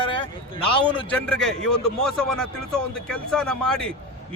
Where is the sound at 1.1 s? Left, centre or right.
Centre.